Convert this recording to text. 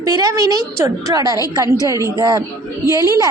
பிறவினைச் சொற்றொடரைக் கண்டறிக. Ezhilarasi.